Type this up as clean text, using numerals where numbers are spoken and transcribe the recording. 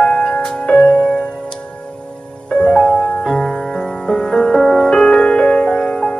(no speech)